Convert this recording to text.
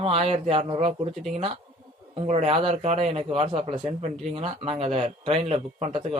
1600 ரூவா கொடுத்துட்டிங்கன்னா, உங்களுடைய ஆதார் கார்டை எனக்கு வாட்ஸ்அப்பில் சென்ட் பண்ணிட்டீங்கன்னா, நாங்கள் அதை ட்ரெயினில் புக் பண்ணுறதுக்கு.